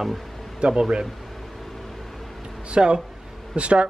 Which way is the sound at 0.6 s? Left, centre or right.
Right.